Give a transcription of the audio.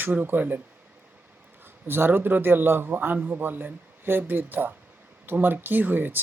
শুরু করলেন। জারুদ রাদিয়াল্লাহু আনহু বললেন, হে বৃদ্ধা, তোমার কি হয়েছে?